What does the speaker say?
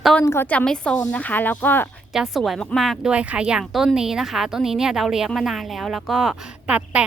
ต้นเขาจะไม่โทรมนะคะ แล้วก็จะสวยมากๆด้วยค่ะ อย่างต้นนี้นะคะ ต้นนี้เนี่ยเราเลี้ยงมานานแล้ว แล้วก็ตัดแต่ง